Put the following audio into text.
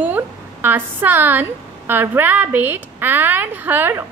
A sun, a rabbit and her